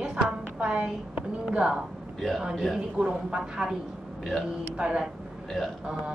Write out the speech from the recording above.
Sampai meninggal. Jadi dikurung 4 hari di toilet.